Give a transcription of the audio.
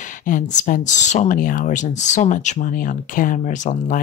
and spend so many hours and so much money on cameras, on lights.